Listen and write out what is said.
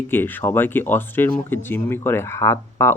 সবাইকে অস্ত্রের মুখে জিম্মি করে হাত পা।